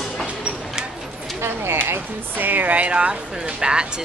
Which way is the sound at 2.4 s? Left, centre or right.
Right.